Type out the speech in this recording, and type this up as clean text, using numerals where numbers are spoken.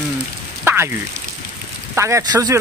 大雨，大概持续。